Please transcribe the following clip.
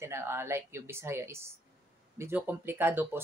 Like yung Bisaya is medyo komplikado po.